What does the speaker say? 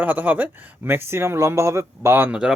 হাতা হবে, ম্যাক্সিমাম লম্বা হবে 52। যারা।